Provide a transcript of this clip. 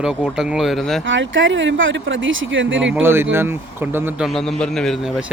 ഓരോ കൂട്ടങ്ങൾ വരുന്നത്. ആൾക്കാർ വരുമ്പോ അവർ പ്രതീക്ഷിക്കും എന്തെങ്കിലും നമ്മൾ തിന്നാൻ കൊണ്ടുവന്നിട്ടുണ്ടെന്നും പറഞ്ഞ് വരുന്നത്. പക്ഷെ.